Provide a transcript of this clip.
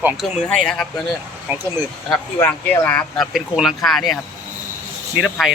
ของเครื่องมือให้นะครับเนี่ยของเครื่องมือนะครับที่วางแก้วน้ำนะครับเป็นโครงหลังคาเนี่ยครับ นิรภัย